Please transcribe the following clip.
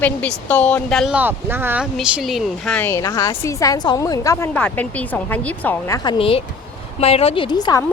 เป็น Bridgestone Dunlop นะคะมิชลินให้นะคะ 429,000 บาทเป็นปี 2022 นะคันนี้ ไมล์รถอยู่ที่